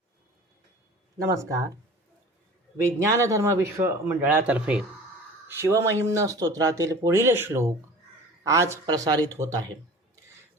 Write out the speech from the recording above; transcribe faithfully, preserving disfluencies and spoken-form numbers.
नमस्कार. विज्ञानधर्म विश्व मंडळातर्फे शिवमहिम्न स्तोत्रातील पुढील श्लोक आज प्रसारित होत आहे.